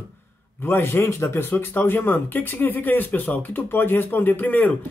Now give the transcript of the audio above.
Do agente, da pessoa que está algemando. O que que significa isso, pessoal? Que tu pode responder primeiro.